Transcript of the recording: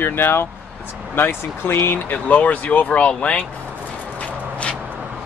Here now, it's nice and clean. It lowers the overall length.